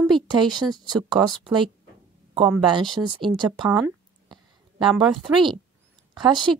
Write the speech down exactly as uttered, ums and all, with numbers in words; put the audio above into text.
Invitations to cosplay conventions in Japan? Number three. Has she